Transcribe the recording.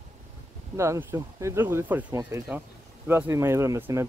Da, nu știu, e drăguț, e foarte frumos aici. Vreau să vin mai devreme, să-i mai